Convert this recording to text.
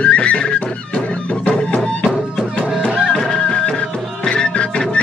(no speech)